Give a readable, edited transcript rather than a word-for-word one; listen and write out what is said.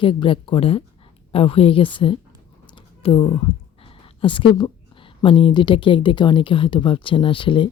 Cake break করা হয়ে গেছে। তো আজকে মানে দুইটা কেক দেখে অনেকে হয়তো ভাবছেন আসলে।